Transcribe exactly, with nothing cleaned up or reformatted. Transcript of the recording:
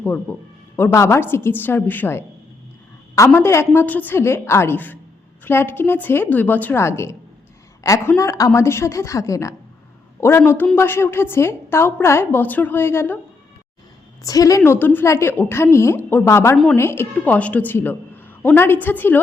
করব ওর বাবার চিকিৎসার বিষয়ে। আমাদের একমাত্র ছেলে আরিফ ফ্ল্যাট কিনেছে দুই বছর আগে, এখন আর আমাদের সাথে থাকে না। ওরা নতুন বাসায় উঠেছে, তাও প্রায় বছর হয়ে গেল। ছেলে নতুন ফ্ল্যাটে ওঠা নিয়ে ওর বাবার মনে একটু কষ্ট ছিল। ওনার ইচ্ছা ছিল।